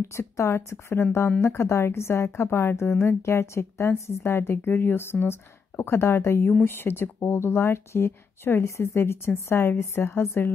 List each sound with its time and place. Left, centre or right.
0.0 s speech: left
4.2 s speech: left